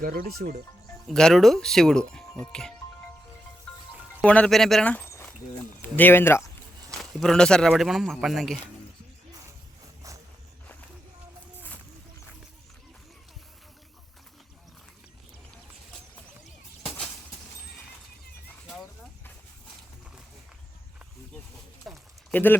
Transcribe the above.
గరుడు శివుడు. గరుడు శివుడు. Okay. Owner పేరేం పేరేనా? దేవేంద్ర. ఇప్పుడు రెండోసారి రాబట్టి మనం ఆ పందెంకి. ఎద్దుల.